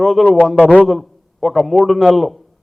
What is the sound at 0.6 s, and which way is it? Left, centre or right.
Speech, left.